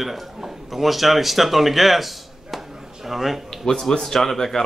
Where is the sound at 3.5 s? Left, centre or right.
Centre.